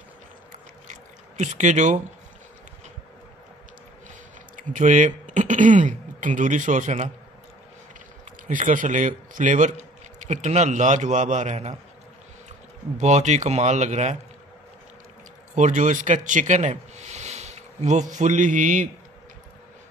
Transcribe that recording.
इसके जो ये तंदूरी सॉस है ना, इसका फ्लेवर इतना लाजवाब आ रहा है ना, बहुत ही कमाल लग रहा है। और जो इसका चिकन है वो फुल ही।